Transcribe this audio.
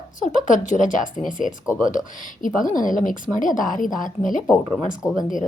ಸ್ವಲ್ಪ ಖರ್ಜೂರ ಜಾಸ್ತಿನೇ ಸೇರಿಸ್ಕೋಬೋದು. ಇವಾಗ ನಾನೆಲ್ಲ ಮಿಕ್ಸ್ ಮಾಡಿ ಅದು ಆರಿದಾದಮೇಲೆ ಪೌಡ್ರು ಮಾಡಿಸ್ಕೊಬಂದಿರೋದು.